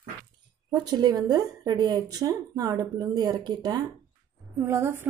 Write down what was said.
இப்போ சில்லி வந்து ரெடி ஆயிடுச்சு. நான் அடுப்புலேருந்து இறக்கிட்டேன். இவ்வளோதான்.